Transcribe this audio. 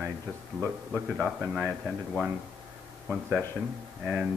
I just looked it up and I attended one session, and